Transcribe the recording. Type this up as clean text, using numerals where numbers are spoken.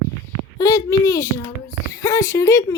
Redmi ne işin abi? Arkadaşlar, Redmi.